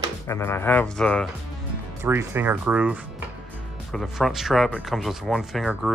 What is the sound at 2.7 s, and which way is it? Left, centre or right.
Speech, right.